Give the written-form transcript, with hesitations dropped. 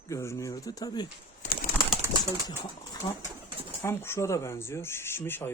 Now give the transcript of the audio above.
Görünüyordu. Tabi sanki ham kuşa da benziyor. Şişmiş hayvan.